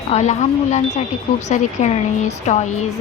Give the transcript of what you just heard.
लहान मुलांसाठी खूप सारी खेळणी, टॉईज.